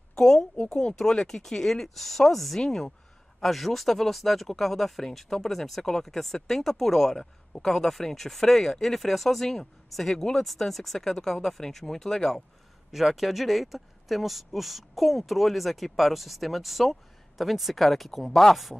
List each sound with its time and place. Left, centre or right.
0.1 s a sound: centre
0.7 s speech: centre
2.6 s speech: centre
3.3 s speech: centre
10.1 s speech: centre
10.4 s speech: centre
12.9 s speech: centre